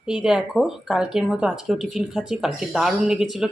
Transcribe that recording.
এই দেখো, কালকের মতো আজকেও টিফিন খাচ্ছি। কালকে দারুণ লেগেছিলো।